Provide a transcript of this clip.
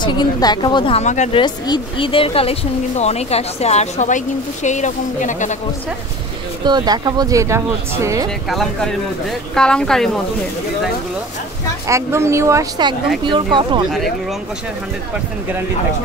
কিন্তু দেখাবো ধামাকা ড্রেস। ঈদের কালেকশন কিন্তু অনেক আসছে, আর সবাই কিন্তু সেই রকম কেনাকাটা করছে। তো দেখাবো যে এটা হচ্ছে কালামকারীর মধ্যে, কালামকারীর মধ্যে ডিজাইনগুলো একদম নিউ আসছে, একদম পিওর কটন। আর এগুলো রং কষের 100% গ্যারান্টি থাকবে।